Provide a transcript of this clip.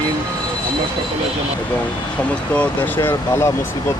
আমরা সকলে যেন এবং সমস্ত দেশের বালা মুসিবত।